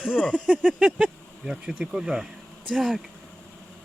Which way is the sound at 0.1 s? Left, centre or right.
Left.